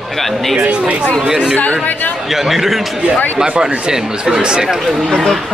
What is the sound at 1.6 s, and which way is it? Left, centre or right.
Speech, left.